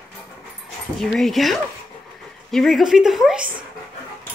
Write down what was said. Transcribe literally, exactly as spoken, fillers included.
You ready to go? You ready to go feed the horse?